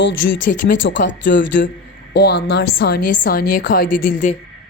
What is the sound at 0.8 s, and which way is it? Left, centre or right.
Speech, left.